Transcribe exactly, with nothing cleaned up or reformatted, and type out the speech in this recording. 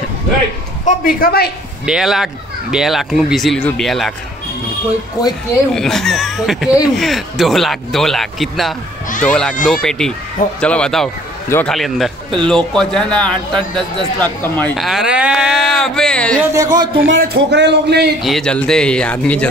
ઓ ભીખાભાઈ, બે લાખ, બે લાખ નું બીસી લીધું, બે લાખ. કોઈ કોઈ કે હું કોઈ કે હું. दो लाख, दो लाख, कितना? दो लाख, दो पेटी. चलो बताओ, जो खाली अंदर. લોકો છે ને આઠ આઠ દસ દસ લાખ કમાઈ. अरे अबे ये देखो, तुम्हारे छोकरे लोग ने ये जलते, ये आदमी.